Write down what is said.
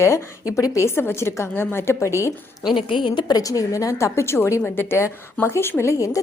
இப்படி பேச வச்சிருக்காங்க. மற்றபடி எனக்கு எந்த பிரச்சனையும் இல்லை, நான் தப்பிச்சு ஓடி வந்துட்டேன். மகேஷ் மேலே எந்த